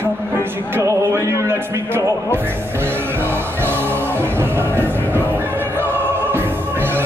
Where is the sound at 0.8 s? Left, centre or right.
Right.